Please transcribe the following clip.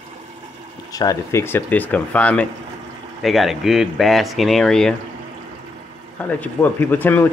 Tried to fix up this confinement. They got a good basking area. Holla at your boy, people. Tell me what